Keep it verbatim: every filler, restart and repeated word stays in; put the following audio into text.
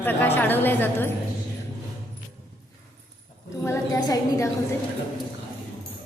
प्रकाश अडवलाय जातोय. तुम्हाला त्या साईडनी दाखवते.